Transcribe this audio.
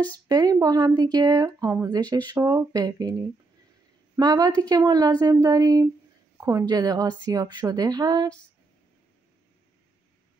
بریم با هم دیگه آموزشش رو ببینیم. موادی که ما لازم داریم کنجد آسیاب شده هست.